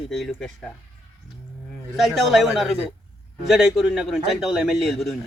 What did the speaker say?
এই লোকেশটা চালটাও লাই ওনার যেটাই করুন না করুন, চালটাও লাই মেলিয়ে এলবো।